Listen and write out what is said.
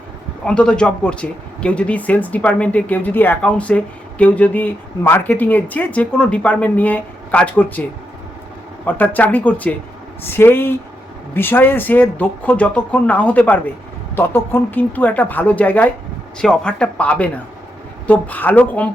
অন্তত জব করছে, কেউ যদি সেলস ডিপার্টমেন্টে, কেউ যদি অ্যাকাউন্টসে, কেউ যদি মার্কেটিংয়ে, যে যে কোনো ডিপার্টমেন্ট নিয়ে কাজ করছে, অর্থাৎ চাকরি করছে, সেই বিষয়ে সে দক্ষ যতক্ষণ না হতে পারবে ততক্ষণ কিন্তু একটা ভালো জায়গায় সে অফারটা পাবে না। তো ভালো।